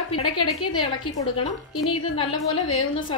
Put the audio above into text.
ഇടയ്ക്കിടയ്ക്ക് ഇത് ഇളക്കി കൊടുക്കണം. ഇനി ഇത് നല്ലപോലെ വേവുന്ന